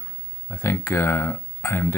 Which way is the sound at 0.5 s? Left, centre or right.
Left.